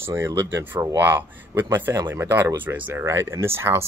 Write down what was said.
I lived in for a while with my family. My daughter was raised there, right? And this house